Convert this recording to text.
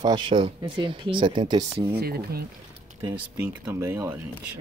Faixa 75. See the pink? Tem esse pink também, ó lá, gente.